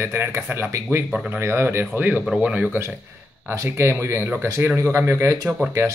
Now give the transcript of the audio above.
Tener que hacer la Peak Week, porque en realidad debería ir jodido, pero bueno, yo qué sé. Así que muy bien, lo que sí, el único cambio que he hecho, porque ha